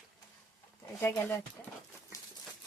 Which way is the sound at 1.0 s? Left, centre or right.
Left.